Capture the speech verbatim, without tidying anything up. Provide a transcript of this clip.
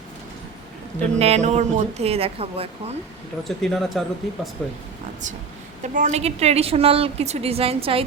তো ন্যানোর মধ্যে দেখাবো এখন। এটা হচ্ছে তিন আনা চার রতি পাঁচ পয়েন্ট। আচ্ছা, তারপর অনেকে ট্রেডিশনাল কিছু ডিজাইন চাই।